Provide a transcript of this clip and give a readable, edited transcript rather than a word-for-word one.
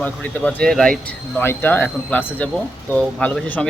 ঘড়িতে বাজে রাইট 9টা, এখন ক্লাসে যাব। তো ভালোবেসে সঙ্গে।